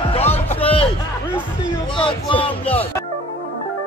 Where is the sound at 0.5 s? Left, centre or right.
Centre.